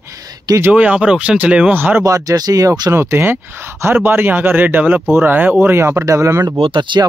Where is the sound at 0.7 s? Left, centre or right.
Right.